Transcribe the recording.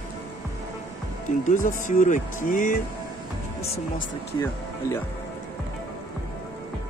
Tem dois ofiuros aqui. Deixa eu ver se eu mostro aqui, ó. Ali, ó.